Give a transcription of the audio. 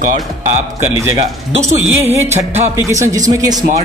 आप कर लीजिएगा। दोस्तों ये है छठा एप्लीकेशन जिसमें कि स्मार्ट।